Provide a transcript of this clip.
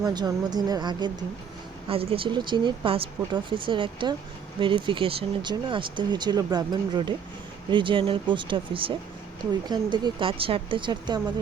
আমার জন্মদিনের আগের দিন আজকে ছিল চিনির পাসপোর্ট অফিসের একটা ভেরিফিকেশনের জন্য আসতে হয়েছিল ব্রাবোর্ন রোডে রিজিয়নাল পোস্ট অফিসে। তো ওইখান থেকে কাজ সারতে সারতে আমাদের।